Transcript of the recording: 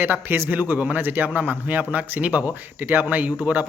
এটা ফেচ ভেলু কৰিব, মানে যেতিয়া আপোনাৰ মানুহে আপোনাক চিনি পাব, তেতিয়া আপোনাৰ ইউটিউবত।